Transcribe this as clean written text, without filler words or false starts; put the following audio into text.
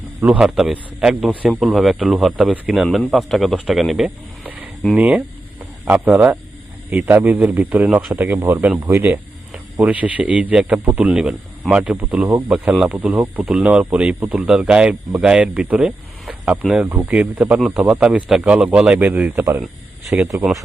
লোহার তাবিজ, একদম সিম্পলভাবে একটা লোহার তাবিজ কিনে আনবেন, 5 টাকা 10 টাকা নেবে। নিয়ে আপনারা এই তাবিজের ভিতরে নকশাটাকে ভরবেন, ভইরে পরিশেষে এই যে একটা পুতুল নেবেন, মাটির পুতুল হোক বা খেলনা পুতুল হোক, পুতুল নেওয়ার পরে এই পুতুলটার গায়ের ভিতরে আপনারা ঢুকিয়ে দিতে পারেন অথবা তাবিজটা গলায় বেঁধে দিতে পারেন, সেক্ষেত্রে কোনো